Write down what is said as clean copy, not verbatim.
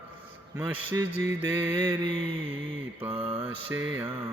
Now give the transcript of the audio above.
মসজিদেরই পাশে।